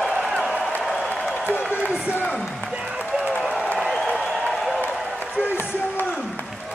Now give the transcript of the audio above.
John Davison! Jay Schellen!